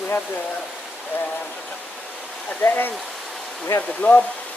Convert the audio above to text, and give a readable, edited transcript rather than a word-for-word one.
We have the at the end we have the globe.